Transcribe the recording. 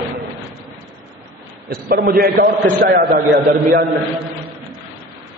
इस पर मुझे एक और किस्सा याद आ गया दरमियान में।